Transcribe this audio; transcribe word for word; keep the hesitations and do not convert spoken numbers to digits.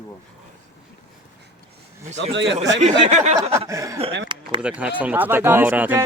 Dobrze jest, grajmy tak. Kurde, Knackson ma tu taką aurę na tym.